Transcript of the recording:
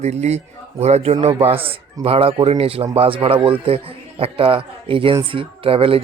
দিল্লি ঘোরার জন্য বাস ভাড়া করে নিয়েছিলাম। বাস ভাড়া বলতে একটা এজেন্সি, ট্রাভেল।